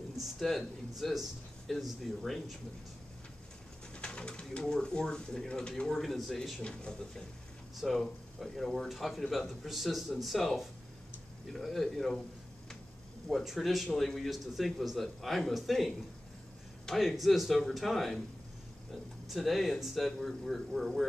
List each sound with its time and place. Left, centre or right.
0.2 s speech: centre
3.9 s speech: centre
6.6 s speech: centre
7.7 s speech: centre
13.3 s speech: centre
17.0 s speech: centre
19.2 s speech: centre